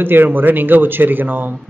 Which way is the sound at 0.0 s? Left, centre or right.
Right.